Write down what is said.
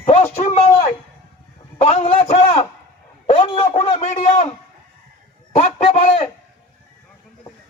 পশ্চিম বাংলায় বাংলা ছাড়া অন্য কোনো মিডিয়াম থাকতে পারে।